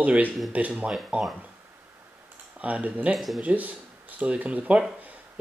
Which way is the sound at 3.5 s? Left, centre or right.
Right.